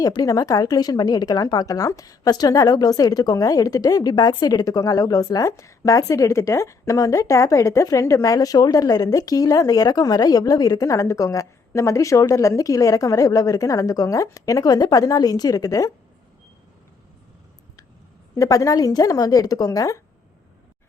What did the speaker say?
எப்படி நம்ம கால்குலேஷன் பண்ணி எடுக்கலாம்னு பார்க்கலாம். ஃபர்ஸ்ட் வந்து அளவு ப்ளவுஸை எடுத்துக்கோங்க. எடுத்துட்டு இப்படி பேக் சைடு எடுத்துக்கோங்க. அளவு ப்ளவுஸில் பேக் சைடு எடுத்துட்டு நம்ம வந்து டேப்பை எடுத்து ஃப்ரண்ட் மேலே ஷோல்டரில் இருந்து கீழே அந்த இறக்கம் வர எவ்வளவு இருக்குன்னு அளந்துக்கோங்க. இந்த மாதிரி ஷோல்டர்லேருந்து கீழே இறக்கம் வர எவ்வளவு இருக்குன்னு அளந்துக்கோங்க. எனக்கு வந்து 14 இன்ச்சு இருக்குது. இந்த 14 இன்ச்சை நம்ம வந்து எடுத்துக்கோங்க.